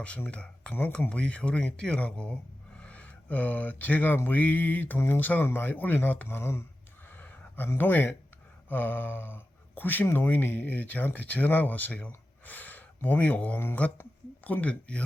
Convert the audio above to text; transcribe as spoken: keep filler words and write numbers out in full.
없습니다. 그만큼 머위 효능이 뛰어나고 어, 제가 머위 동영상을 많이 올려놨더만은 안동에 어, 구십 노인이 저한테 전화가 왔어요. 몸이 온갖 군데.